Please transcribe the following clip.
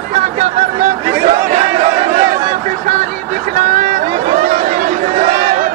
Government officially declare.